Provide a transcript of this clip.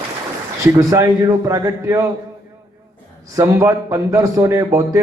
શ્રી ગુસાઈજીનું પ્રાગટ્ય સંવત 1572.